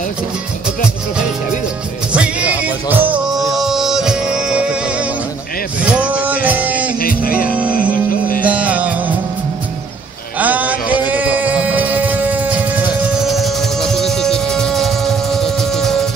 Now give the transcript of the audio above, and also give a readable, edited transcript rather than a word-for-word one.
Otros años se ha habido. Free falling down again.